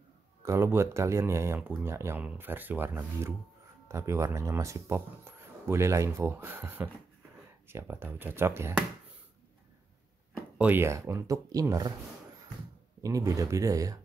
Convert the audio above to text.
Kalau buat kalian ya yang punya yang versi warna biru tapi warnanya masih pop, bolehlah info. Siapa tahu cocok ya. Oh iya, untuk inner ini beda-beda ya.